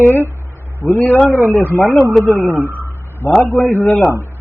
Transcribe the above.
குருதாங்கிற அந்த ஸ்மரணம் கொடுத்துருக்கணும். வாக்கு சொல்லலாம்.